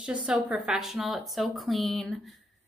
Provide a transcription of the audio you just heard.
It's just so professional. It's so clean.